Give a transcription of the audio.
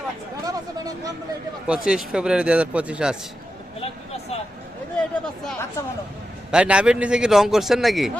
25 ফেব্রুয়ারি 2025 আছে। ভাই, নাভির নিচে কি রং করছেন নাকি?